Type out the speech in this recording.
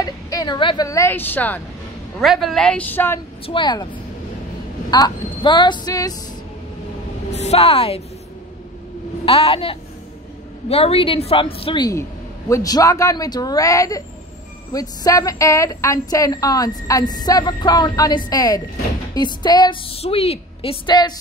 In Revelation 12, verses 5, and we're reading from 3. With dragon with red, with 7 head and 10 horns, and 7 crown on his head. His tail sweep, his tail.